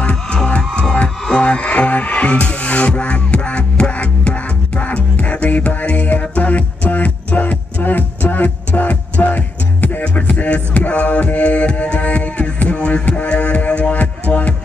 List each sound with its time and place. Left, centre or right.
0.1 s music: left